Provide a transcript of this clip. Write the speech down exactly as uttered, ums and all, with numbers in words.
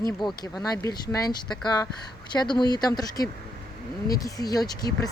Боки. Вона більш-менш така, хоча я думаю, її там трошки якісь гілочки.